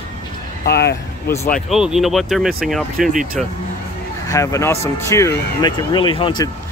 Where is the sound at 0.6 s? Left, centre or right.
Left.